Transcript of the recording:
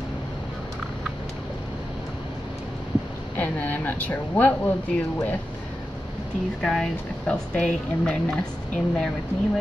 And then I'm not sure what we'll do with these guys, if they'll stay in their nest in there with me.